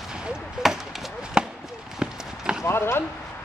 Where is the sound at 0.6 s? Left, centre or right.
Centre.